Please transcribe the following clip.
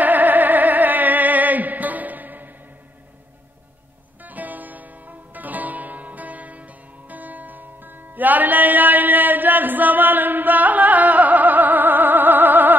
Yar ile yaylayacak zamanında.